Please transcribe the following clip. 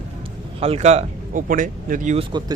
হালকা ওপরে যদি ইউজ করতে।